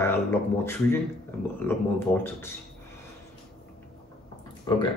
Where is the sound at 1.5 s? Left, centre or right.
Centre.